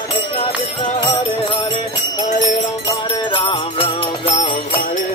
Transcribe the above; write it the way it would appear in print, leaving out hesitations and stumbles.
Krishna Krishna, Hare Hare, Hare Ram, Hare Ram, Ram Ram, Hare.